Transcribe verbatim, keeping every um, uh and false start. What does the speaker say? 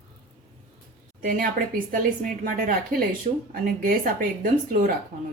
તેને આપણે પિસ્તાલીસ મિનિટ માટે રાખી લઈશું અને ગેસ આપણે એકદમ સ્લો રાખવાનો.